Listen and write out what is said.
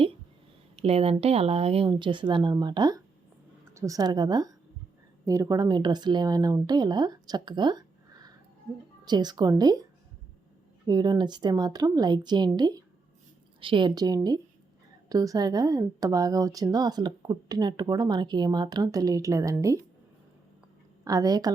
లేదంటే అలాగే ఉంచేసేదాన్ని అనమాట. చూసారు కదా, మీరు కూడా మీ డ్రెస్సులు ఏమైనా ఉంటే ఇలా చక్కగా చేసుకోండి. వీడియో నచ్చితే మాత్రం లైక్ చేయండి, షేర్ చేయండి. చూసారుగా ఎంత బాగా వచ్చిందో, అసలు కుట్టినట్టు కూడా మనకి ఏమాత్రం తెలియట్లేదండి. అదే కలర్.